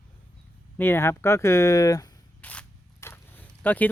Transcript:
นี่นะครับก็คือ ก็คิด